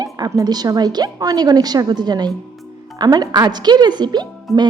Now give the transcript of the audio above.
আপনাদের সবাইকে অনেক অনেক স্বাগত জানাই। আমার আজকের রেসিপি।